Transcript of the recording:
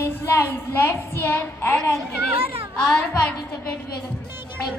Slide. Let's cheer and encourage our participant with a